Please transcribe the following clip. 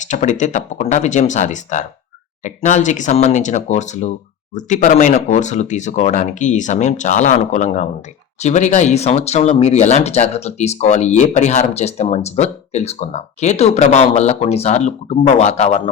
కష్టపడితే తప్పకుండా విజయం సాధిస్తారు. టెక్నాలజీకి సంబంధించిన కోర్సులు, వృత్తిపరమైన కోర్సులు తీసుకోవడానికి ఈ సమయం చాలా అనుకూలంగా ఉంది. చివరిగా ఈ సంవత్సరంలో మీరు ఎలాంటి జాగ్రత్తలు తీసుకోవాలి, ఏ పరిహారం చేస్తే మంచిదో తెలుసుకుందాం. కేతువు ప్రభావం వల్ల కొన్నిసార్లు కుటుంబ వాతావరణం